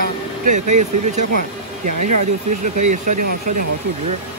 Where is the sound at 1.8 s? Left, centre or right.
Right.